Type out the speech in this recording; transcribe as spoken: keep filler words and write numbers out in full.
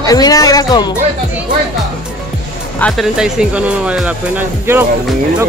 ¿El vinagre cómo? cincuenta, cincuenta. A treinta y cinco no me vale la pena. Yo lo, lo